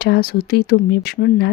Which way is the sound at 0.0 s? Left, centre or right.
Left.